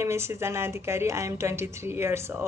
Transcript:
Name is Srijana Adhikari. I am 23 years old.